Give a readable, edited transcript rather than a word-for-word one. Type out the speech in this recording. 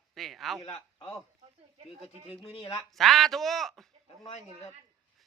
นี่เอา นี่ละเอา ถืกก็สิถืกมื้อนี้ละ สาธุ จักหน้อยนี่ครับ